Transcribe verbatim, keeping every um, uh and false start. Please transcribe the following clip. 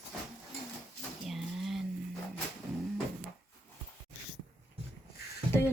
Yan. Mm. Ito yung